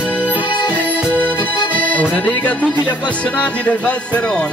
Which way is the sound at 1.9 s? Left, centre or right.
Left.